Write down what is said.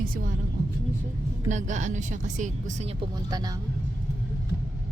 Si Warang, oh. Nag-aano siya kasi gusto niya pumunta ng